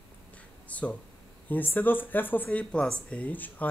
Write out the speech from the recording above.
So instead of f of a plus h, I